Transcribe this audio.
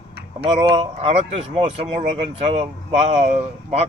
અમારો 38મો સમૂહ લગ્ન છે.